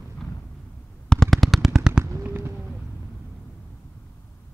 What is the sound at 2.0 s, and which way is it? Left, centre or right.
Fireworks, right.